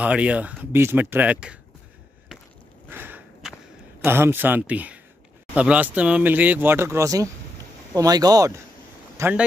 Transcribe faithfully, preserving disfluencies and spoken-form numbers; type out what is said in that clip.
पहाड़ियाँ, बीच में ट्रैक, अहम शांति। अब रास्ते में मिल गई एक water crossing. Oh my God, ठंडा।